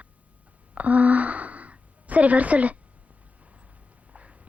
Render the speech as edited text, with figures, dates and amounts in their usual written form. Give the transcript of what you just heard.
சரி, வர சொல்லு.